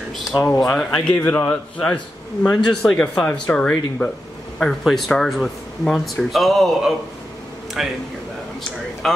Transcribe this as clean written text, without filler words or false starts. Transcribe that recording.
Oh, I gave it a... Mine's just like a 5-star rating, but I replaced stars with monsters. Oh, I didn't hear that. I'm sorry.